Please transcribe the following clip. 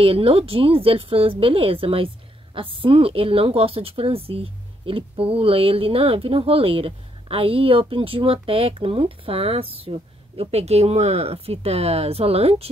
Ele no jeans, ele franze, beleza, mas assim, ele não gosta de franzir. Ele pula, ele não, vira um roleira. Aí eu aprendi uma técnica muito fácil. Eu peguei uma fita isolante.